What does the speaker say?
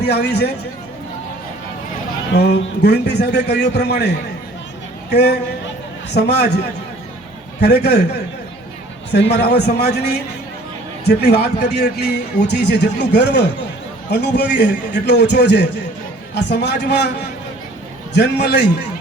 આવી છે. ગોવિંદભાઈ સાહેબે કહ્યું એ પ્રમાણે કે સમાજ ખરેખર સૈનમાં રાવત સમાજની જેટલી વાત કરીએ એટલી ઓછી છે, જેટલું ગર્વ અનુભવીએ એટલો ઓછો છે. આ સમાજમાં જન્મ લઈ.